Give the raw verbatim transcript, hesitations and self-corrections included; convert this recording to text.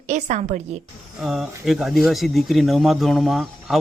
એ સાંભળીએ. અ, એક આદિવાસી દીકરી નવમા ધોરણમાં આ.